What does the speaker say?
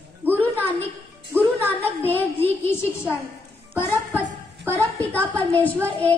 गुरु नानक देव जी की शिक्षाएं। परम पिता परमेश्वर एक।